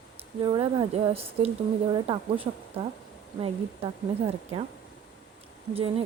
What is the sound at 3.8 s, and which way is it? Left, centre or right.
Speech, right.